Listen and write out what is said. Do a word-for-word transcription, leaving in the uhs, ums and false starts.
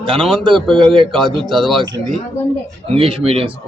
ధనవంతుల పిల్లలే కాదు చదవాల్సింది English medium school.